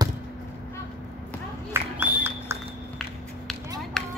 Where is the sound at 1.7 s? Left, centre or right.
Centre.